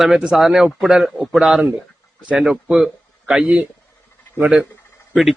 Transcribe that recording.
സമയത്ത് സാധാരണ ഉപ്പിടാറുണ്ട്. പക്ഷെ എന്റെ ഉപ്പ് കൈ ഇങ്ങോട്ട്.